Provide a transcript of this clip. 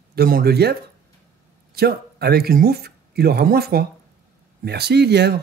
Demande le lièvre. Tiens, avec une moufle, il aura moins froid. Merci, lièvre.